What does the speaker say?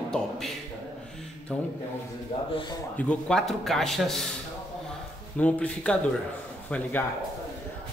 Top. Então, ligou quatro caixas no amplificador. Vai ligar.